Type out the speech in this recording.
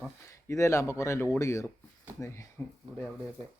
ഇതേലാകുമ്പോൾ കുറേ ലോഡ് കയറും. ഇവിടെ അവിടെയൊക്കെ.